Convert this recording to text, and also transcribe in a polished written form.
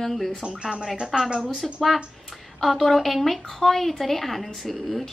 องหรือสงครามอะไรก็ตามเรารู้สึกว่า ตัวเราเองไม่ค่อยจะได้อ่านหนังสือ